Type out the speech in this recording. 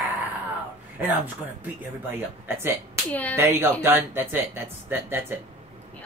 And I'm just gonna beat everybody up. That's it. Yeah. There you go. Done. That's it. That's it. Yeah.